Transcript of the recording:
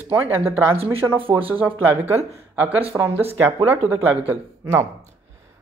Point, and the transmission of forces of clavicle occurs from the scapula to the clavicle. Now,